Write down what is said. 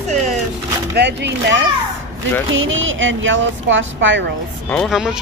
This is Veggie Nest, zucchini and yellow squash spirals. Oh, how much